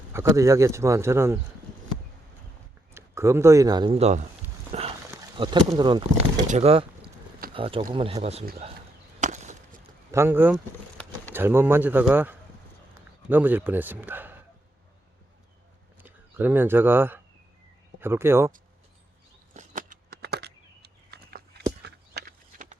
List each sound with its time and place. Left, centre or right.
0.1 s a man's voice: centre
2.9 s speech: centre; by 4.3 s right
4.7 s horse: right
5.1 s speech: centre
9.2 s chop: right
10.1 s a man's voice: centre
16.0 s a man's voice: centre
19.5 s a sound: right